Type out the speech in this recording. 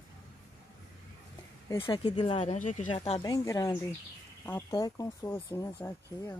Esse aqui de laranja que já tá bem grande. Até com florzinhas aqui, ó.